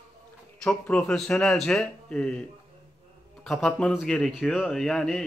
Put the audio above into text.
Çok profesyonelce kapatmanız gerekiyor. Yani.